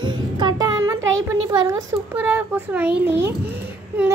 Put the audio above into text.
கட்டாயமாக ட்ரை பண்ணி பாருங்கள், சூப்பராக இருக்கும் ஸ்மைலி. இந்த.